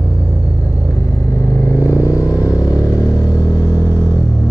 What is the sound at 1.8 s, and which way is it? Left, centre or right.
Vehicle, left.